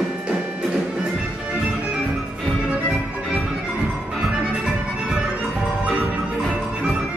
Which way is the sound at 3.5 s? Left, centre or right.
Centre.